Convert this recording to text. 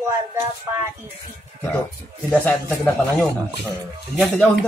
Keluarga Pak Isi. Gitu. Tidak saya teh Gedang Pananjung. Ini teh jauh.